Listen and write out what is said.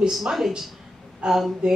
Mismanaged the